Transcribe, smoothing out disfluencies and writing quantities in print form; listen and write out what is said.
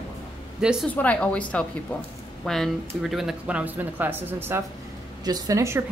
This is what I always tell people when I was doing the classes and stuff. Just finish your